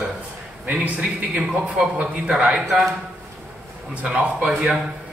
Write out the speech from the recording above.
Wenn ich es richtig im Kopf habe, hat Dieter Reiter, unser Nachbar hier,